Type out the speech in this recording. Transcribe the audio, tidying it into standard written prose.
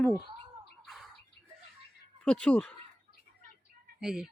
প্রচুর, এই যে।